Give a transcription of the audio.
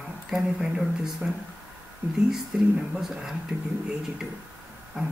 Can you find out this one? These three numbers are to give 82, and